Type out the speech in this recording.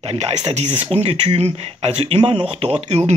Dann geistert dieses Ungetüm also immer noch dort irgendwo.